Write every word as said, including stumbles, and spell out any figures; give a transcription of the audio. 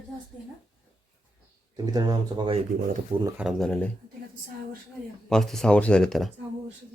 जास्त आहे ना. तर मित्रांनो, आमचं बघा हे दिवाण आता पूर्ण खराब झालेलं आहे. त्याला तर सहा वर्ष झाली आपल्या. पाच ते सहा वर्ष झाले त्याला. सहा वर्ष.